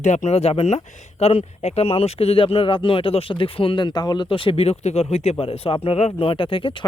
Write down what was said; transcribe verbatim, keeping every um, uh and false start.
আপনারা যাবেন না, কারণ একটা মানুষকে যদি আপনারা রাত নয়টা দশটার দিকে ফোন দেন তাহলে তো সে বিরক্তিকর হইতে পারে। সো আপনারা নয়টা থেকে ছয়টা।